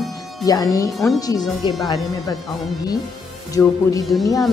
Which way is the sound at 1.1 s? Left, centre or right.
Centre.